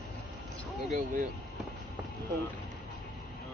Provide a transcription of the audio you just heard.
They'll go limp. Yeah.